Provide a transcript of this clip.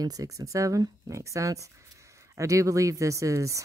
6, and 7. Makes sense. I do believe this is